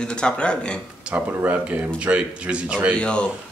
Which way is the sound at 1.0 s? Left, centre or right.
Centre.